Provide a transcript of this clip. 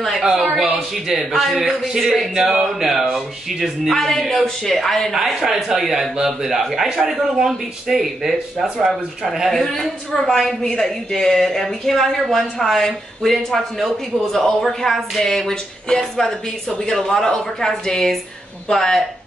Like, oh, well, she did, but she didn't know, no. She just knew. I didn't know shit. I didn't know. I try to tell you I loved it out here. I tried to go to Long Beach State, bitch. That's where I was trying to head. You didn't remind me that you did. And we came out here one time. We didn't talk to no people. It was an overcast day, which, yes, it's by the beach, so we get a lot of overcast days, but